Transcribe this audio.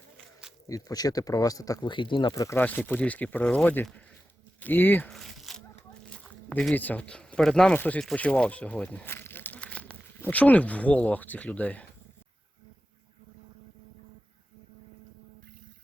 Відпочити, провести так вихідні на прекрасній подільській природі. І дивіться, от перед нами хтось відпочивав сьогодні. От що вони в головах цих людей?